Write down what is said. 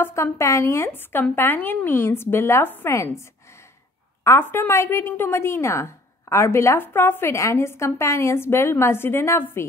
Of companions, companion means beloved friends. After migrating to Medina, our beloved Prophet and his companions built Masjid Nabvi.